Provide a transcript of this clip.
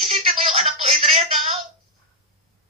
Isipin mo yung anak mo, Adrian, ha?